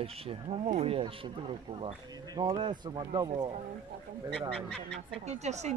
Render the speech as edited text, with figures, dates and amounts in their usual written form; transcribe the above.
Esce, ma mo esce, non ti preoccupare. No adesso, ma dopo vedrai. Perché già.